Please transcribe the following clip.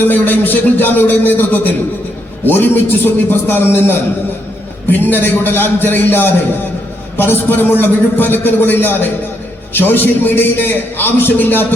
യുടെയും ഷെയ്ഖുൽ ജാമിയുടെയും നേതൃത്വത്തിൽ ഒരുമിച്ച് സുന്നി പ്രസ്ഥാനം നിന്നാൽ ഭിന്നതയുടെ ലാഞ്ചനയില്ലാതെ, പരസ്പരമുള്ള വിഴുപ്പലക്കലുകളില്ലാതെ, സോഷ്യൽ മീഡിയയിലെ ആവശ്യമില്ലാത്ത